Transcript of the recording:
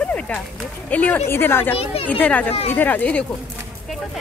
बेटा। ए लियोन इधर आ जा, इधर आ जा, इधर आ जा, ये देखो।